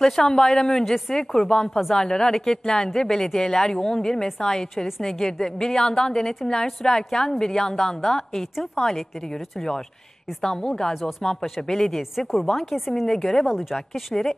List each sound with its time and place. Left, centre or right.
0.0 s a woman's voice: centre
1.7 s speech: centre
2.0 s a woman's voice: centre
10.4 s a woman's voice: centre
10.9 s speech: centre
11.6 s speech: centre
13.0 s a woman's voice: centre
13.5 s speech: centre
13.7 s a woman's voice: centre